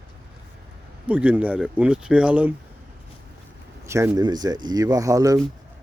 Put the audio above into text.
Bu günleri unutmayalım. Kendimize iyi bakalım.